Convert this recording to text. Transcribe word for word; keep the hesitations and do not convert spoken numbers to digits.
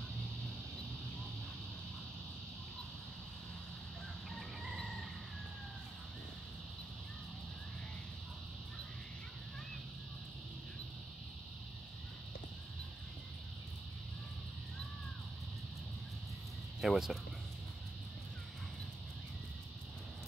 Hey, what's up?